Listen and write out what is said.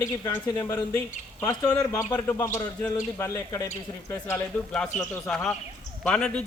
Fancy number ఉంది. First owner, bumper to bumper original ఉంది. బండ్లు ఎక్కడ ఏ పీస్ రిప్లేస్ కాలేదు, గ్లాసులతో సహా. బానట్.